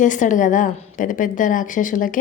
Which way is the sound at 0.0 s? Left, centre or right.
Left.